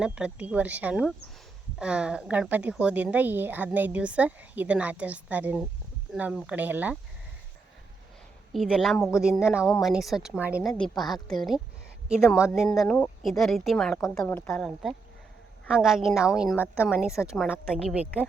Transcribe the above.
ಪ್ರತಿ ವರ್ಷವೂ ಗಣಪತಿ ಹೋದಿಂದ ಈ 15 ದಿವಸ ಇದನ್ನು ಆಚರಿಸ್ತಾರೆ ನಮ್ಮ ಕಡೆ ಎಲ್ಲ. ಇದೆಲ್ಲ ಮುಗಿದಿಂದ ನಾವು ಮನೆ ಸ್ವಚ್ಛ ಮಾಡಿನ ದೀಪ ಹಾಕ್ತೇವೆ ರೀ. ಇದು ಮೊದಲಿಂದನೂ ಇದೇ ರೀತಿ ಮಾಡ್ಕೊತ ಬರ್ತಾರಂತೆ. ಹಾಗಾಗಿ ನಾವು ಇನ್ನು ಮತ್ತೆ ಮನೆ ಸ್ವಚ್ಛ ಮಾಡಕ್ಕೆ ತೆಗಿಬೇಕು.